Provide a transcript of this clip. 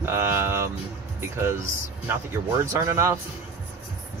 Because not that your words aren't enough,